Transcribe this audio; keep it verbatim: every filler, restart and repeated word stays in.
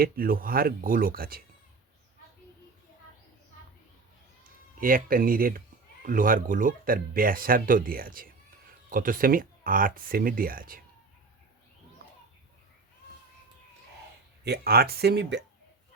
লোহার গোলক আছে, এ একটা নিরেট লোহার গোলক, তার ব্যাসার্ধ দেওয়া আছে কত সেমি? আট সেমি দেওয়া আছে। এই আট সেমি।